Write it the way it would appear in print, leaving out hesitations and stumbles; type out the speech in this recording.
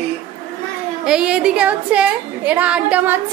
এই এদিকে হচ্ছে এরা আড্ডা মারছে।